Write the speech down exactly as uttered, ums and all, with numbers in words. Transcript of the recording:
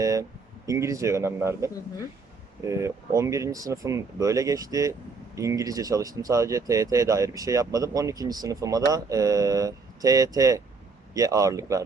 İngilizceye önem verdim. Hı hı. E, on birinci sınıfım böyle geçti. İngilizce çalıştım. Sadece T Y T'ye dair bir şey yapmadım. on ikinci sınıfıma da e, T Y T'ye ağırlık verdim.